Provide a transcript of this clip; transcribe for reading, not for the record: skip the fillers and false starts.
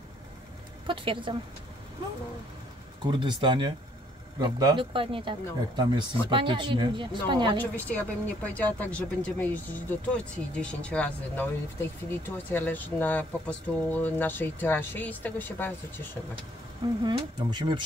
Potwierdzam. W Kurdystanie, prawda? Dokładnie tak. No. Jak tam jest sympatycznie. Wspaniali ludzie, No, wspaniali. oczywiście ja bym nie powiedziała tak, że będziemy jeździć do Turcji 10 razy. No i w tej chwili Turcja leży na po prostu naszej trasie i z tego się bardzo cieszymy. No musimy.